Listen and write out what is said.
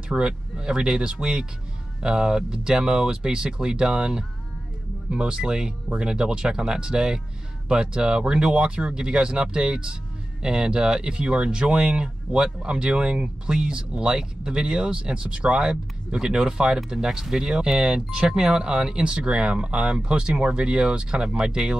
Through it every day this week. The demo is basically done, mostly. We're gonna double check on that today. But we're gonna do a walkthrough, give you guys an update. And if you are enjoying what I'm doing, please like the videos and subscribe. You'll get notified of the next video. And check me out on Instagram. I'm posting more videos, kind of my daily.